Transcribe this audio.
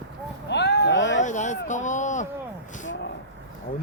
어이, 나이스 커버.